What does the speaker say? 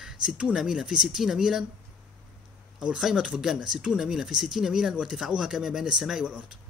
60 ميلا في 60 ميلا، أو الخيمة في الجنة 60 ميلا في 60 ميلا، وارتفاعها كما بين السماء والأرض.